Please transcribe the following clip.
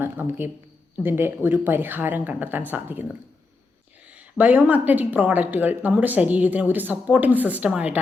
നമുക്ക് ഇതിൻ്റെ ഒരു പരിഹാരം കണ്ടെത്താൻ സാധിക്കുന്നത്. ബയോമാഗ്നറ്റിക് പ്രോഡക്റ്റുകൾ നമ്മുടെ ശരീരത്തിന് ഒരു സപ്പോർട്ടിംഗ് സിസ്റ്റമായിട്ടാണ്.